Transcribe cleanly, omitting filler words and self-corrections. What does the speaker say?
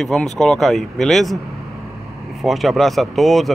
Vamos colocar aí, beleza? Um forte abraço a todos.